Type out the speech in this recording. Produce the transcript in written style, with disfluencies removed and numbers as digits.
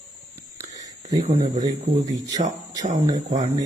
ပရိခုနဲ့ပရိ9ဒီ6 6နဲ့ခွာ2။